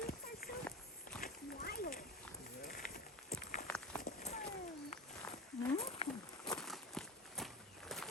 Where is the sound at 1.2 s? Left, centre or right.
Left.